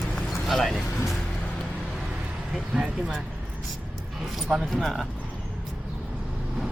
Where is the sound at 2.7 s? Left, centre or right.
Centre.